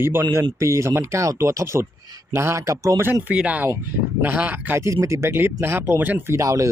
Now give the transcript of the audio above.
สีบรอนซ์เงินปี 2009 ตัวท็อปสุดนะฮะกับโปรโมชั่นฟรีดาวน์นะฮะใครที่ไม่ติดแบ็คลิสต์นะฮะโปรโมชั่นฟรีดาวน์เลย